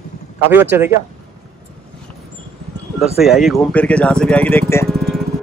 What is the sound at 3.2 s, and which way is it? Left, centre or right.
Speech, centre.